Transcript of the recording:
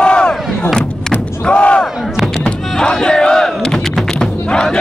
그리고